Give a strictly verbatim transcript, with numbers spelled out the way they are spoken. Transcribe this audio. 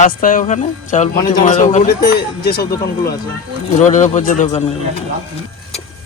রাস্তায় ওখানে চাউলপট্টি মানে যারা সব রোডেতে যেসব দোকানগুলো আছে, রোডের ওপর যে দোকানগুলো।